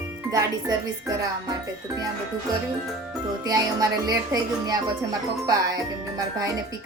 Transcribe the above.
ગાડી સર્વિસ કરાવવા માટે, તો ત્યાં બધું કર્યું. તો ત્યાં અમારે લેટ થઈ ગયું. ત્યાં પછી મારા પપ્પા આવ્યા, કેમ કે મારા ભાઈને પિક.